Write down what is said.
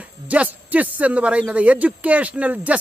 Justice എന്ന് പറയുന്നത്, educational.